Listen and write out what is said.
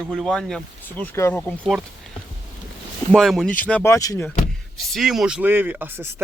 Регулювання, сідушка ергокомфорт. Маємо нічне бачення, всі можливі асистенти.